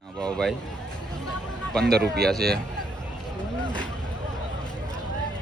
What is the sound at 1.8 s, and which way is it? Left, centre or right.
Speech, right.